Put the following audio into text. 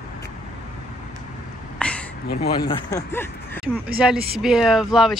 Нормально. Взяли себе в лавочке.